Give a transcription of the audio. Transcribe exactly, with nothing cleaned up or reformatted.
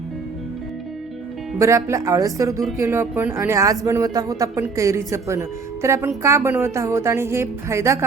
बरं, आपलं आळस तर दूर केलो आपण आणि आज बनवत आहोत आपण कैरीचं पण. तर आपण का बनवत आहोत आणि हे फायदा का?